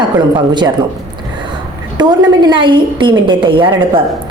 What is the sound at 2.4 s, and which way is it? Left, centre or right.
A woman's voice, centre.